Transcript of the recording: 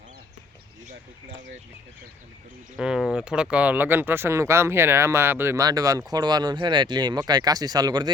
થોડોક લગ્ન પ્રસંગનું કામ છે ને, આમાં બધું માંડવાનું ખોડવાનું છે ને, એટલે મકાઈ કાશી ચાલુ કરી.